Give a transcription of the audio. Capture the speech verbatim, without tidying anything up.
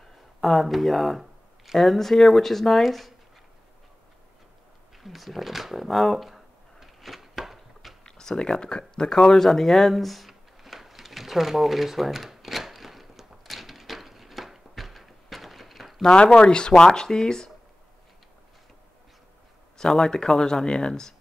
on the, uh, ends here, which is nice. Let's see if I can spread them out. So they got the, the colors on the ends. Turn them over this way. Now I've already swatched these, so I like the colors on the ends.